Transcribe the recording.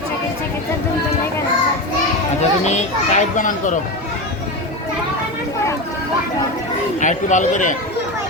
আচ্ছা, তুমি কাইট বানান করো আর একটু ভালো করে।